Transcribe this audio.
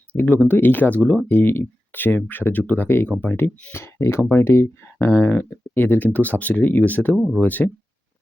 এগুলো কিন্তু এই কাজগুলো এই সে সাথে যুক্ত থাকে এই কোম্পানিটি। এই কোম্পানিটি এদের কিন্তু সাবসিডিয়ারি ইউএসএতেও রয়েছে।